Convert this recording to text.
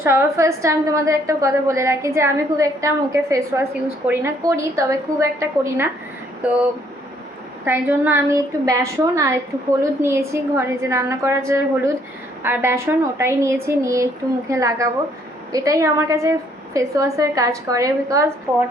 সবার ফার্স্ট আমি তোমাদের একটা কথা বলে রাখি যে আমি খুব একটা মুখে face wash use করি না, করি তবে খুব একটা করি না। তো তাই জন্য আমি একটু বেসন আর একটু হলুদ নিয়েছি, ঘরে যে রান্না করার যে হলুদ আর বেসন ওটাই নিয়েছি, নিয়ে একটু মুখে লাগাবো। এটাই আমার কাছে ফেস ওয়াশের কাজ করে, because.